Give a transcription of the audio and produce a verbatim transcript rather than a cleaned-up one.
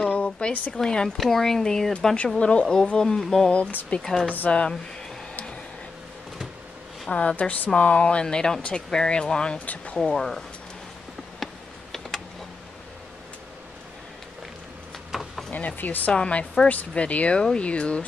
So basically I'm pouring these a bunch of little oval molds because um, uh, they're small and they don't take very long to pour. And if you saw my first video, you